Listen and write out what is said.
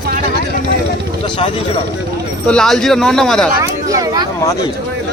350 টাকা। তো লাল জিরা নর না মাদা? মাদি।